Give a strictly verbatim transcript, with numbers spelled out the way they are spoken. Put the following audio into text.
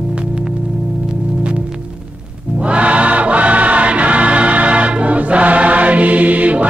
Kuzaliwa.